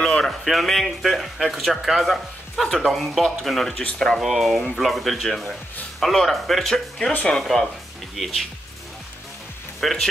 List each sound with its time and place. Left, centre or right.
0.0 s speech: centre
9.8 s speech: centre